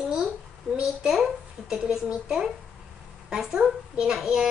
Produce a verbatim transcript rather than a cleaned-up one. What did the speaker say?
Sini meter, kita tulis meter. Lepas tu dia nak.